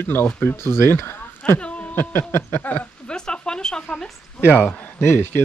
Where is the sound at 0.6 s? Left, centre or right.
Left.